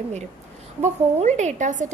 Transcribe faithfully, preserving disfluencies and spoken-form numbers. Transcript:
വരും. അപ്പോൾ whole data set.